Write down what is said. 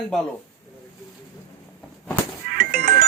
ভালো।